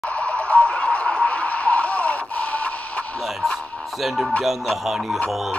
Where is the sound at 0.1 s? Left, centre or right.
Left.